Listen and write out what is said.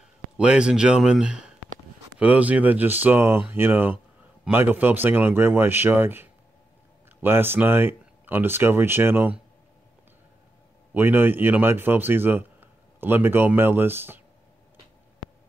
Ladies and gentlemen, for those of you that just saw, you know, Michael Phelps singing on Great White Shark last night on Discovery Channel. Well, you know, Michael Phelps, he's a Olympic gold medalist.